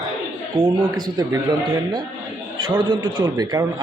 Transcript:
কোনো কিছুতে বিভ্রান্ত হেন না, ষড়যন্ত্র চলবে, কারণ।